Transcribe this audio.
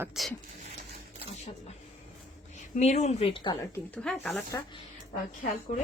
লাগছে মাশাআল্লাহ। Maroon red colour কিন্তু, হ্যাঁ, কালারটা খেয়াল করে।